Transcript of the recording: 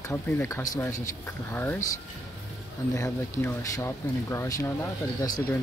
Company that customizes cars, and they have like, you know, a shop and a garage and all that, but I guess they're doing